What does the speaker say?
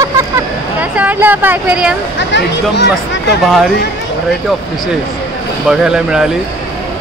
कसं वाटलं बाबा ॲक्वेरियम? एकदम मस्त, भारी variety of fishes बघायला मिळाली.